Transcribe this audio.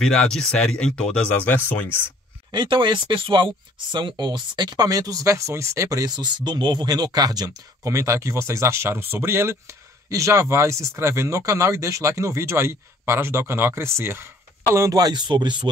Virá de série em todas as versões. Então esse, pessoal, são os equipamentos, versões e preços do novo Renault Kardian. Comenta aí o que vocês acharam sobre ele. E já vai se inscrevendo no canal e deixa o like no vídeo aí para ajudar o canal a crescer. Falando aí sobre sua